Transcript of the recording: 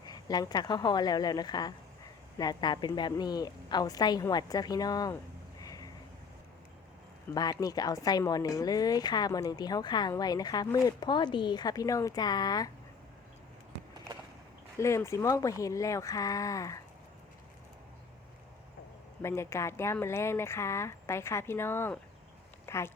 หลังจากเฮาห่อแล้วแล้วนะคะ หน้าตาเป็นแบบนี้ เอาใส่หวดจ้ะพี่น้อง บาดนี้ก็เอาใส่หม้อนึ่งเลยค่ะ หม้อนึ่งที่เฮาค้างไว้นะคะ มืดพอดีค่ะพี่น้องจ๋า เริ่มสิมองบ่เห็นแล้วค่ะ บรรยากาศยามมื้อแลงนะคะ ไปค่ะพี่น้อง ถ้า